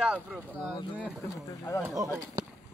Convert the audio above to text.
Ajde.